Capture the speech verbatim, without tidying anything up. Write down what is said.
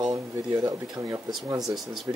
Following video that will be coming up this Wednesday. So this video.